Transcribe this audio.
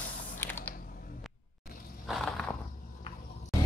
(no speech)